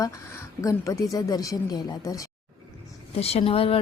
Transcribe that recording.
गणपतीचं दर्शन घ्यायला. तर शनिवारवाडा.